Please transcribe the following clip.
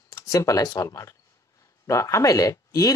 Simple ಆಗಿ solve ಮಾಡ್ರಿ. ಆಮೇಲೆ ಈ.